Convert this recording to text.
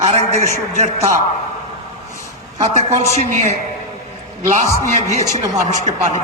আরেকদিকে সূর্যের তাপ, হাতে কলসি নিয়ে, গ্লাস নিয়ে গিয়েছিল মানুষকে পানি।